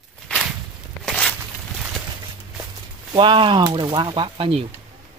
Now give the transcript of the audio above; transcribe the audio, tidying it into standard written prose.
Wow, đây quá quá quá nhiều.